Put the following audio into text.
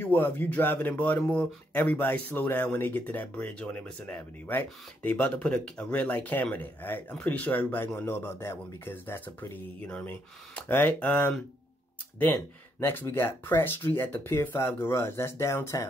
You are, if you driving in Baltimore, everybody slow down when they get to that bridge on Emerson Avenue, right? They about to put a red light camera there, all right? I'm pretty sure everybody gonna know about that one because that's a pretty, you know what I mean? All right, then next we got Pratt Street at the Pier 5 Garage. That's downtown.